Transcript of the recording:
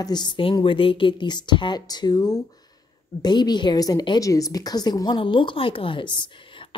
This thing where they get these tattoo baby hairs and edges because they want to look like us.